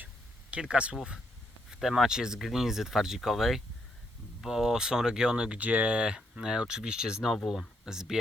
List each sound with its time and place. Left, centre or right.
0.6 s speech: centre
1.8 s speech: centre
5.5 s speech: right; by 7.3 s centre
7.3 s speech: centre
7.9 s speech: centre